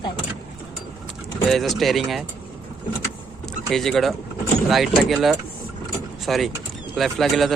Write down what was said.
हे याचं स्टेअरिंग आहे. हे जिकडं राईटला गेलं, सॉरी, लेफ्टला गेलं तर.